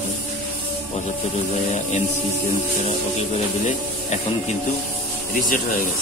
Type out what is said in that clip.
75-এ যায় NC change করে ওকে করে দিলে এখন কিন্তু রিসেট হয়ে গেছে।